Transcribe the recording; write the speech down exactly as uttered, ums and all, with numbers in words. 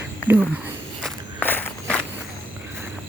ดู